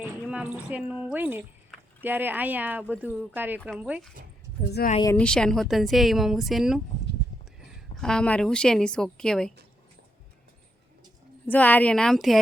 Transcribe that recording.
ઇમામ હુસેનનું હોય ને ત્યારે અહીંયા બધું કાર્યક્રમ હોય. તો જો અહીંયા નિશાન હોતન છે ઇમામ હુસેનનું. આ અમારે હુસેની શોખ કહેવાય. જો આર્યન આમથી.